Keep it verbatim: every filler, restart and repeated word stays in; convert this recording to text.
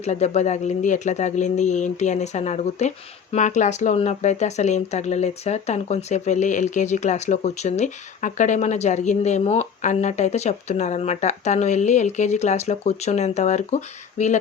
ఇట్లా దెబ్బ తగిలింది, ఎట్లా తగిలింది, ఏంటి అనేసి అని అడిగితే, మా క్లాస్లో ఉన్నప్పుడైతే అసలు ఏం తగలలేదు సార్, తను కొంతసేపు వెళ్ళి ఎల్కేజీ క్లాస్లో కూర్చుంది, అక్కడ ఏమైనా జరిగిందేమో అన్నట్టయితే చెప్తున్నారనమాట. తను వెళ్ళి ఎల్కేజీ క్లాస్లో కూర్చునేంత వరకు వీళ్ళ.